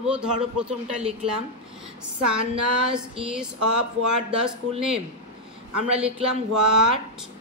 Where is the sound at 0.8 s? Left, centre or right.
Centre.